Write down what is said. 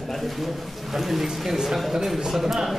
خلي اللي كان يسحب قريب.